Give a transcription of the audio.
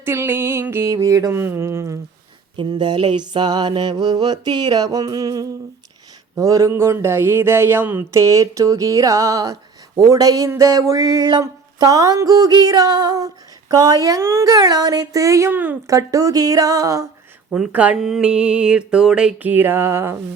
நீங்கிவிடும் இந்த லேசான உபத்திரவம். நொறுங்குண்ட இதயம் தேற்றுகிறார், உடைந்த உள்ளம் தாங்குகிறார், காயங்கள் அனைத்தையும் கட்டுகிறார், உன் கண்ணீர் துடைக்கிறார்.